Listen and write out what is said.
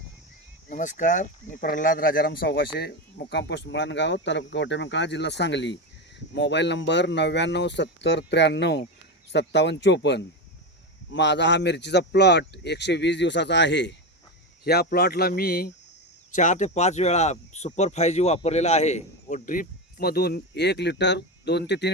नमस्कार, मी प्रल्हाद राजाराम सौगाशे, मुक्काम पोस्ट मुळानगाव, तालुका कवठेमहांकाळ, जिल्हा सांगली. Mobile number 9970935754. माझा हा मिरचीचा प्लॉट 120 दिवसाचा आहे. ह्या प्लॉटला मी 4 ते 5 वेळा सुपर 5G वापरलेला आहे व ड्रीपमधून 1 लिटर 2 ते 3.